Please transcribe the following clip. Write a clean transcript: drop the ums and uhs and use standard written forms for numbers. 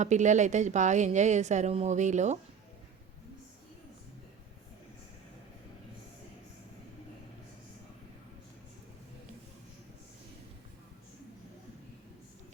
మా పిల్లలు అయితే బాగా ఎంజాయ్ చేశారు మూవీలో.